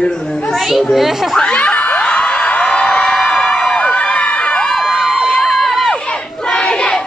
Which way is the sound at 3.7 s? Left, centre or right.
Left.